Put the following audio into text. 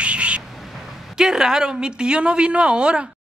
Qué raro, mi tío no vino ahora.